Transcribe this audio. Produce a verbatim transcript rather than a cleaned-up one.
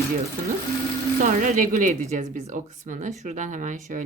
Biliyorsunuz. Sonra regüle edeceğiz biz o kısmını. Şuradan hemen şöyle.